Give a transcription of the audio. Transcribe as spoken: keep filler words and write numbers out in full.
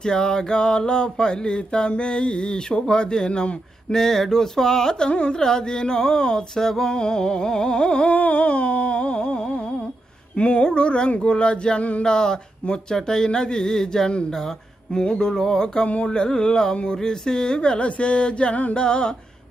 త్యాగాల ఫలితమే ఈ శుభదినం, నేడు స్వాతంత్ర దినోత్సవం. మూడు రంగుల జెండా ముచ్చటైనది జెండా, మూడు లోకములెల్ల మురిసి వెలసే జెండా.